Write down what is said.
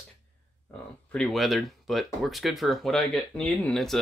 Pretty weathered, but works good for what I need, and it's a